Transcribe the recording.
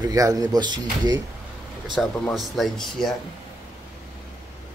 Regalo ni Boss CJ. Kasama pa mga slides yan.